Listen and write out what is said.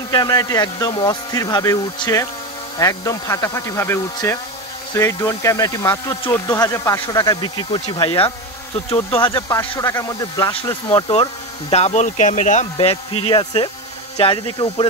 ক্যামেরাটি একদম অস্থিরভাবে উঠছে, একদম ফাটাফাটিভাবে উঠছে। সো এই ড্রোন ক্যামেরাটি মাত্র 14,500 টাকায় বিক্রি করছি ভাইয়া। তো 14,500 টাকার মধ্যে brushless motor, double camera, bag free আছে, চারিদিকে উপরে।